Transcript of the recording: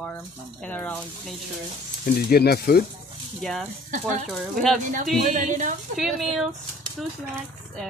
Farm and around nature. And did you get enough food? Yeah, for sure. We have three meals, two snacks, and